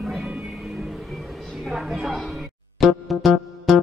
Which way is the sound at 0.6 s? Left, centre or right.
Centre.